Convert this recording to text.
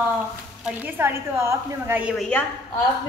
और ये साड़ी तो आपने मंगाई है भैया, आपने।